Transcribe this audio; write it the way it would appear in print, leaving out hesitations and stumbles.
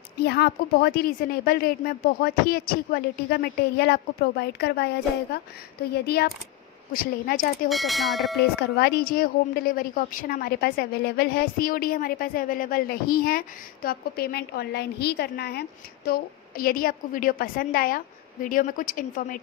यहाँ आपको बहुत ही रीज़नेबल रेट में बहुत ही अच्छी क्वालिटी का मटेरियल आपको प्रोवाइड करवाया जाएगा। तो यदि आप कुछ लेना चाहते हो तो अपना ऑर्डर प्लेस करवा दीजिए। होम डिलीवरी का ऑप्शन हमारे पास अवेलेबल है, COD हमारे पास अवेलेबल नहीं है, तो आपको पेमेंट ऑनलाइन ही करना है। तो यदि आपको वीडियो पसंद आया, वीडियो में कुछ इन्फॉर्मेटिव।